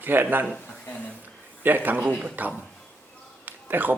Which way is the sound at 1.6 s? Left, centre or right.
Right.